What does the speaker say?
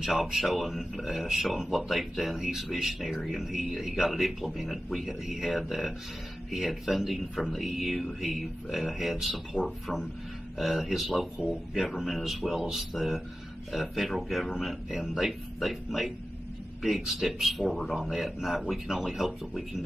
Job showing what they've done. He's a visionary, and he got it implemented. He had funding from the EU. He had support from his local government as well as the federal government, and they've made big steps forward on that. And we can only hope that we can.